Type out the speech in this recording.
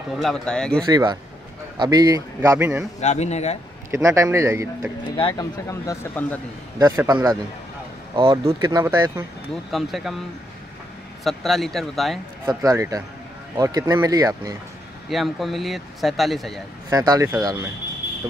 तोला बताया गया। दूसरी बार। अभी गाभिन है ना? गाभिन है गाय। कितना टाइम ले जाएगी तक? ये गाय कम से कम 10 से 15 दिन। 10 से 15 दिन। और दूध कितना बताया इसमें? दूध कम से कम 17 लीटर बताएं। 17 लीटर। और कितने मिली है आपने? ये हमको मिली है 47,000। 47,000 में। तो।